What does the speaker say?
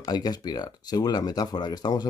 Hay que aspirar. Según la metáfora que estamos